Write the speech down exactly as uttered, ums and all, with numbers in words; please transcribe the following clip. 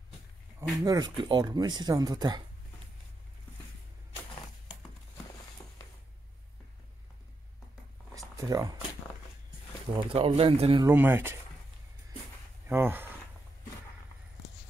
On myrsky ollut. Missä se on tota? Sitten se on. Tuolta on lentänyt lumet. Joo.